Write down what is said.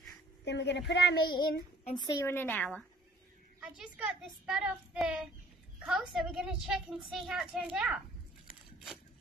Then we're going to put our meat in and see you in an hour. I just got the spud off the coal, so we're going to check and see how it turned out.